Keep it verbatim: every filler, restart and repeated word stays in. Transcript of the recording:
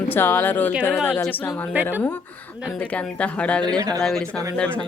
చాలా రోజుల తర్వాత కలిసినాం అందరము. అందుకే అంత హడావిడి హడావిడి, సందడి.